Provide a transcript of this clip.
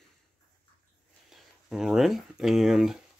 Alrighty, and